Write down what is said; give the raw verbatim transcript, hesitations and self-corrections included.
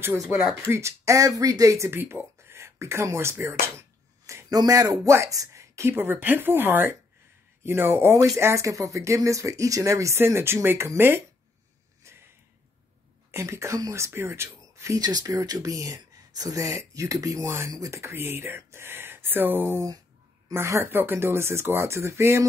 Is what I preach every day to people. Become more spiritual. No matter what, keep a repentful heart. You know, always asking for forgiveness for each and every sin that you may commit. And become more spiritual. Feed your spiritual being so that you could be one with the Creator. So my heartfelt condolences go out to the family.